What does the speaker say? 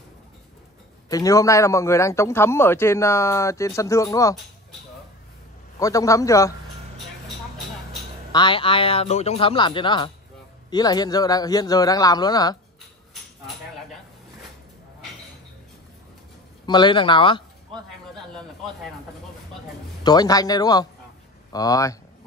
Hình như hôm nay là mọi người đang chống thấm ở trên sân thượng đúng không? Có chống thấm chưa? Ai đội chống thấm làm trên đó hả? Ý là hiện giờ đang làm luôn hả? À, đang làm chứ. Mà lên đằng nào á? Có thang lên, anh lên là có thang, anh có thang. Chỗ anh Thanh đây đúng không? À. Rồi.